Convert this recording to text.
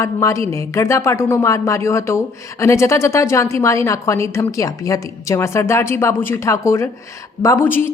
મારીને ગરદાપાટુનો માર માર્યો હતો અને જતા જતા જાનથી મારી નાખવાની ધમકી આપી હતી. જેમાં સરદારજી બાબુજી ઠાકોર, બાબુજી.